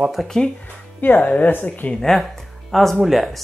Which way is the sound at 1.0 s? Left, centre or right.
Left.